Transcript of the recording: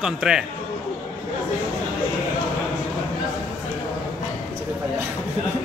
Con 3.